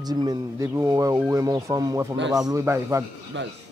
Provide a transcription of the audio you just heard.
Di m menn, depi ou wè ou renmen yon fanm, ou wè fanm nan pa vle w, bay vag. Baz.